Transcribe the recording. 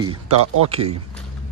Tá ok.